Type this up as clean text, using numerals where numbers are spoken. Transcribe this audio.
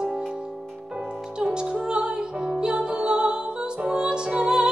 Don't cry, young lovers, whatever.